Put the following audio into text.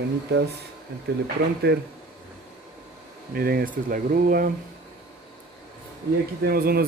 Bonitas, el teleprompter. Miren, esta es la grúa. Y aquí tenemos unos